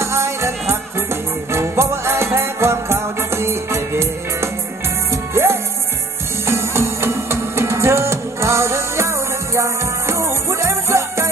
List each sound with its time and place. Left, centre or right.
0.0 s music: right